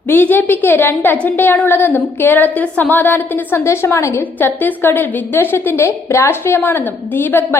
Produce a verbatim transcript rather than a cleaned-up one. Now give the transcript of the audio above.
B J പിക്ക് രണ്ട് അജണ്ടയാണുള്ളതെന്നും കേരളത്തിൽ സമാധാനത്തിന്റെ സന്ദേശമാണെങ്കിൽ ഛത്തീസ്ഗഡിൽ വിദ്വേഷത്തിന്റെ രാഷ്ട്രീയമാണെന്നും ദീപക്.